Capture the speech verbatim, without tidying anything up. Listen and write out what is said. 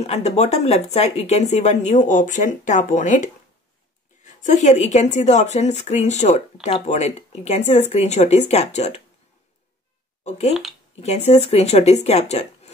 At the bottom left side, you can see one new option, tap on it. So here you can see the option screenshot, tap on it. You can see the screenshot is captured. Okay, you can see the screenshot is captured.